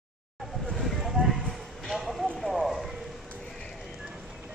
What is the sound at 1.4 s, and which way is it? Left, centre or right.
Clip-clop, centre.